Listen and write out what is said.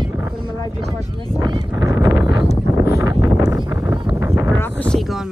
Put my radio part in this side. Bureaucracy gone.